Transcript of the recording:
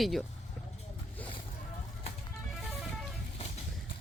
જો.